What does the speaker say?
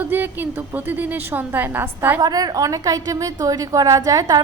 দিয়ে কিন্তু প্রতিদিনের সন্ধ্যায় নাস্তায় খাবারের অনেক আইটেমই তৈরি করা যায়। তার।